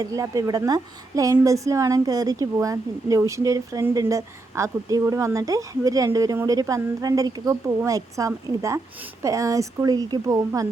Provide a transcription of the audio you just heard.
വരില്ല. അപ്പോൾ ഇവിടെ നിന്ന് ലൈൻ ബസ്സിൽ വേണം കയറിയിട്ട് പോകാൻ. ജോഷിന്റെ ഒരു ഫ്രണ്ട് ഉണ്ട്, ആ കുട്ടി കൂടി വന്നിട്ട് ഇവർ രണ്ടുപേരും കൂടി ഒരു 12:30-ക്കൊക്കെ പോവും. എക്സാം എഴുതാൻ സ്കൂളിലേക്ക് പോകും.